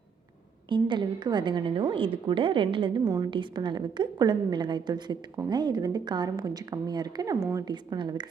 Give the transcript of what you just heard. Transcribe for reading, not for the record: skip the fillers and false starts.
இந்த அளவுக்கு வதங்கினதும் இது கூட 2லேருந்து 3 டீஸ்பூன் அளவுக்கு குழம்பு மிளகாய்த்தூள் சேர்த்துக்கோங்க. இது வந்து காரம் கொஞ்சம் கம்மியாக இருக்குது, நான் 3 டீஸ்பூன் அளவுக்கு.